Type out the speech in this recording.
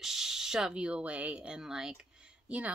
shove you away and like, you know,